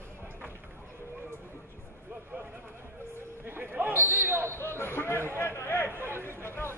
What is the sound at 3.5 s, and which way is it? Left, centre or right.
Basketball bounce, right.